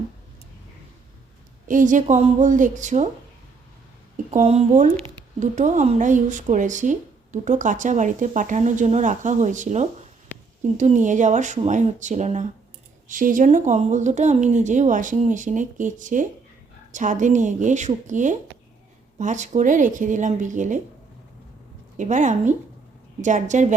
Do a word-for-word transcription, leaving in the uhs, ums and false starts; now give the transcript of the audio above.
এই যে কম্বল দেখছো, এই কম্বল দুটো আমরা ইউজ করেছি, দুটো কাঁচা বাড়িতে পাঠানোর জন্য রাখা হয়েছিল, কিন্তু নিয়ে যাওয়ার সময় হচ্ছিল না, সেই জন্য কম্বল দুটো আমি নিজেই ওয়াশিং মেশিনে কেচে ছাদে নিয়ে গিয়ে শুকিয়ে ভাঁজ করে রেখে দিলাম বিকেলে। এবার আমি যার যার।